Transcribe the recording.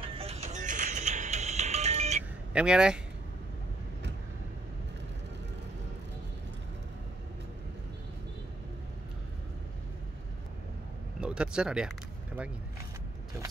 Em nghe đây. Nội thất rất là đẹp, các bác nhìn này.